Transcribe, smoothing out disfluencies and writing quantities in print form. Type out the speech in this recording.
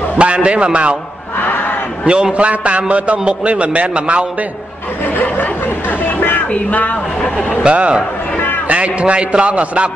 បានទេ1ម៉ោង? ញោមខ្លះតាមមើលទៅមុខនេះមិនមែន1ម៉ោងទេ 2ម៉ោង បើអាចថ្ងៃត្រង់ក៏ស្ដាប់។